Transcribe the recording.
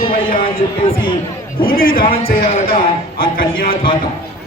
అయ్యా అని చెప్పేసి భూమిని దానం చేయాలట ఆ కన్యాదాత.